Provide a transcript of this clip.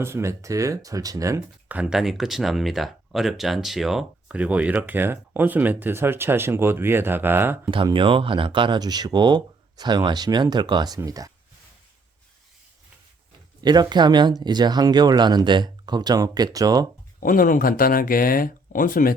온수매트 설치는 간단히 끝이 납니다. 어렵지 않지요? 그리고 이렇게 온수매트 설치하신 곳 위에다가 담요 하나 깔아주시고 사용하시면 될 것 같습니다. 이렇게 하면 이제 한겨울 나는데 걱정 없겠죠? 오늘은 간단하게 온수매트